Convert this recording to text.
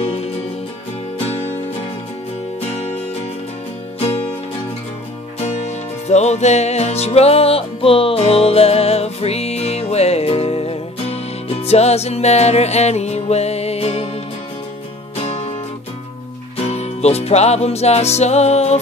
Though there's rubble everywhere, it doesn't matter anyway. Those problems are so